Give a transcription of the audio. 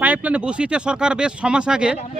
Pipeline বসিয়েছে সরকার বেশ 6 মাস আগে।